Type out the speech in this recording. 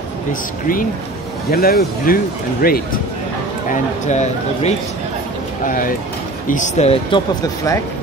There's green, yellow, blue and red. And the red is the top of the flag.